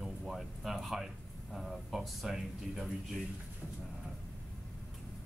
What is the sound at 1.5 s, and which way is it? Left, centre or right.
A man's voice, centre.